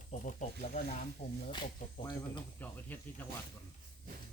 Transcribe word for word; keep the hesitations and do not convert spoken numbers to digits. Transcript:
ตบตบตบแล้วก็น้ำพรมแล้วก็ตบตบตบ ไม่มันต้องเจาะไป test ที่จังหวัดก่อน